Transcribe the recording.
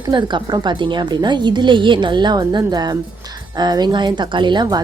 வதக்குனதுக்கப்புறம் பார்த்தீங்க அப்படின்னா இதுலேயே நல்லா வந்து அந்த வெங்காயம் தக்காளிலாம்.